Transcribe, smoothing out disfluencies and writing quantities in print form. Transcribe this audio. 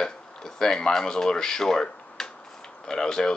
the thing. Mine was a little short, but I was able